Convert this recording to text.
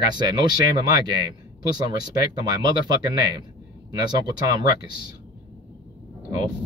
I said, no shame in my game. Put some respect on my motherfucking name. And that's Uncle Tom Ruckus. Oh,